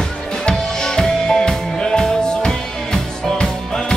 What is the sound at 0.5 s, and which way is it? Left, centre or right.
Music, centre.